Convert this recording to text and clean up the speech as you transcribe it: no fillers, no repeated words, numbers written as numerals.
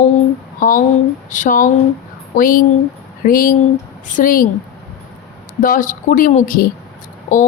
ওং Hong song ঐং হ্রিং shreem. 10 20 মুখী।